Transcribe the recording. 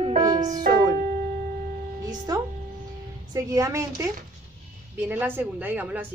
Mi, sol. ¿Listo? Seguidamente viene la segunda, digámoslo así,